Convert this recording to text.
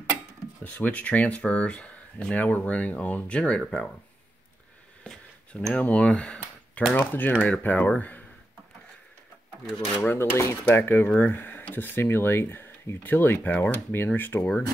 The switch transfers, and now we're running on generator power. So now I'm going to turn off the generator power. We're going to run the leads back over to simulate utility power being restored.